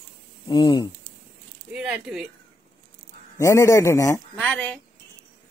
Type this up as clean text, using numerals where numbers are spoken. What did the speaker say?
ఈడంటివి. నేనేటంటేనే మరే.